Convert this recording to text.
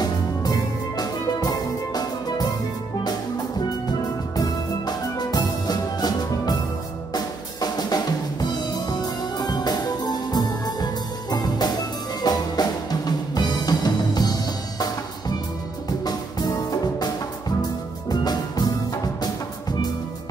(no speech)